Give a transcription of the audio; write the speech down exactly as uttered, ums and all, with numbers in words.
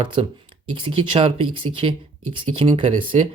Artı x iki çarpı x iki x ikinin karesi.